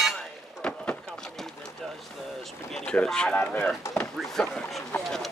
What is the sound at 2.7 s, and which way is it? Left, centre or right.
Speech, centre.